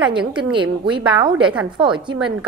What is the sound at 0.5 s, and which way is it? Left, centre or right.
Speech, centre.